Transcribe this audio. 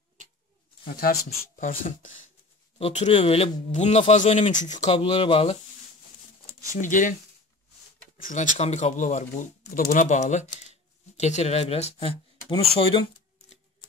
Ha, tersmiş. Pardon. Oturuyor böyle. Bununla fazla oynamayın çünkü kablolara bağlı. Şimdi gelin. Şuradan çıkan bir kablo var. Bu da buna bağlı. Getir Eray biraz. Heh. Bunu soydum.